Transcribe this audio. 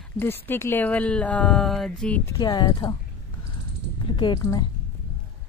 District level जीत के आया था क्रिकेट में।